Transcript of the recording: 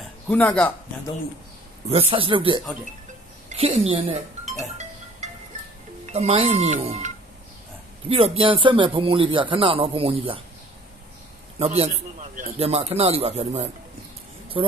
ခုနက ဉာဏ်သုံးခု research လုပ်တဲ့ ဟုတ်တယ် ခေတ်အမြင်နဲ့ အဲ တမိုင်းအမြင်ကိုပြီးတော့ပြန်ဆက်မယ်ဘုံဘုံလေးဗျာခဏနော်ဘုံဘုံကြီးဗျာနောက်ပြန်မှာခဏလေးပါဗျာဒီမှာ။